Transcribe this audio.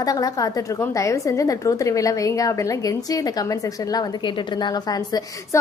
மாதங்களாக காத்துட்டு இருக்கோம், தயவு செஞ்சு இந்த ட்ரூத் ரிவீல வைங்க அப்படின்லாம் கெஞ்சி இந்த கமெண்ட் செக்ஷன்லாம் வந்து கேட்டுட்டு இருந்தாங்க ஃபேன்ஸ். ஸோ.